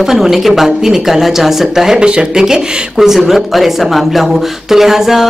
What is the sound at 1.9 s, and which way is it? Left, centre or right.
Speech, right.